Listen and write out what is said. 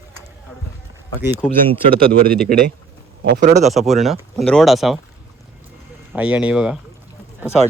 बाकी खूप जण चढतात वरती तिकडे. ऑफ रोडच असा पूर्ण, पण रोड असा. आई आणि बघा कसं.